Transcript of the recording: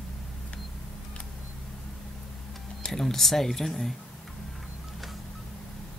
Take long to save, don't they?